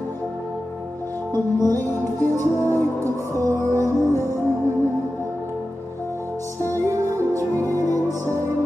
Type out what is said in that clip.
My mind feels like a foreign land. Sirens ringing inside.